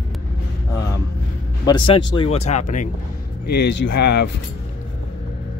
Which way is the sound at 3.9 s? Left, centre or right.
Left.